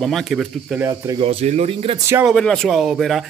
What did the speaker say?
Ma anche per tutte le altre cose, e lo ringraziamo per la sua opera.